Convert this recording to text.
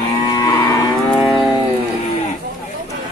(no speech)